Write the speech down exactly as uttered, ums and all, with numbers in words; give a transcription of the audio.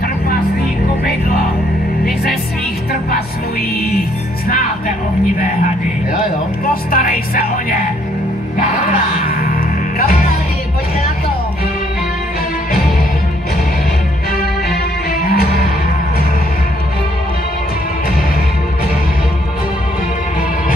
Trpaslíku bydlo, vy ze svých trpaslují znáte ohnivé hady. Jo, jo. Postarej se o ně. Dobrá. Kamarádi, pojďte na to.